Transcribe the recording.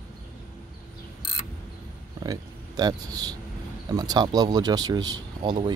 Right, that's, and my top level adjusters all the way